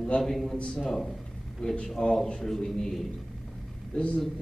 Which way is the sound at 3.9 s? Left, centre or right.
Left.